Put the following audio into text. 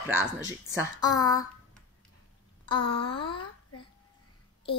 Prazna žica. A. A.